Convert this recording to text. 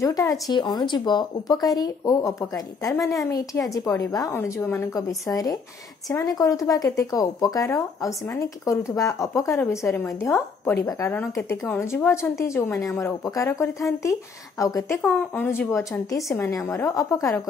ଯେଉଁଟା ଅଛି ଅଣୁଜୀବ ଉପକାରୀ ଓ ଅପକାରୀ। ତାର ମାନେ ଆମେ ଏଇଠି ଆଜି ପଢ଼ିବା ଅଣୁଜୀବମାନଙ୍କ ବିଷୟରେ, ସେମାନେ କରୁଥିବା କେତେକ ଉପକାର ଆଉ ସେମାନେ କରୁଥିବା ଅପକାର ବିଷୟରେ ମଧ୍ୟ ପଢ଼ିବା। କାରଣ କେତେକ ଅଣୁଜୀବ ଅଛନ୍ତି ଯେଉଁମାନେ ଆମର ଉପକାର କରିଥାନ୍ତି, ଆଉ କେତେକ ଅଣୁଜୀବ ଅଛନ୍ତି ସେମାନେ ଆମର ଅପକାର।